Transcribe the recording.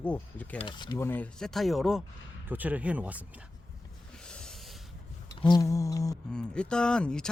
이렇게 이번에 새 타이어로 교체를 해 놓았습니다. 일단 이 차.